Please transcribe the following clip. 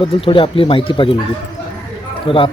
बद्दल थोडी आपली माहिती पाहिजे होती, तर.